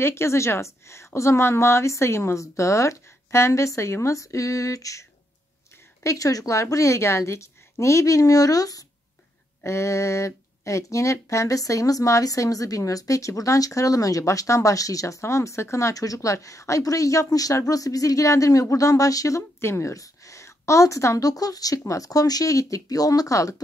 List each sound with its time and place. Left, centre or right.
0.0 s speech: left
6.0 s speech: left
9.6 s speech: left